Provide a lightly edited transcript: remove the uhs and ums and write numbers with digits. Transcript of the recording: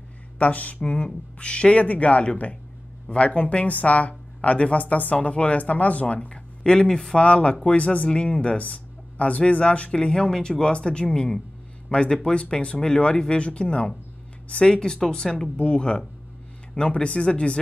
Tá cheia de galho, bem. Vai compensar a devastação da floresta amazônica. Ele me fala coisas lindas. Às vezes acho que ele realmente gosta de mim, mas depois penso melhor e vejo que não. Sei que estou sendo burra. Não precisa dizer.